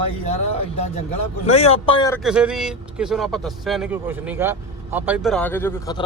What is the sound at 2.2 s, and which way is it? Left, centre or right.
Speech, centre.